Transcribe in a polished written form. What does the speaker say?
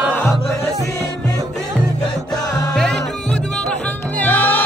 هب نسيم من تلك الدار. بجود وارحم يا.